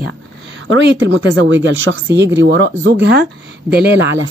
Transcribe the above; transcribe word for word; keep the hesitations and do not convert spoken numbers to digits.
رؤية المتزوجة لشخص يجري وراء زوجها دلالة على.